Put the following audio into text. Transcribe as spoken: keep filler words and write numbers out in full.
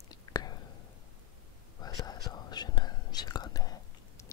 그 회사에서 쉬는 시간에.